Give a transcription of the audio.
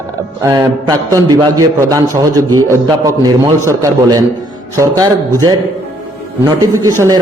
প্রাক্তন বিভাগীয় প্রধান সহযোগী অধ্যাপক নির্মল সরকার বলেন, সরকার গুজেট নোটিফিকেশনের।